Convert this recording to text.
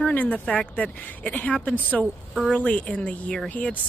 In the fact that it happened so early in the year. He had